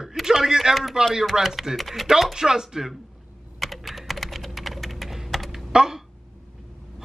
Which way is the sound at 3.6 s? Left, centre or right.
Centre.